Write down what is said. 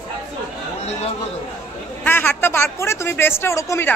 হ্যাঁ, হাতটা বার করে তুমি ব্রেস্টটা ওরকমই রাখো।